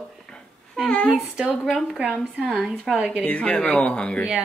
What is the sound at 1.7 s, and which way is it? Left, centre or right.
Speech, centre.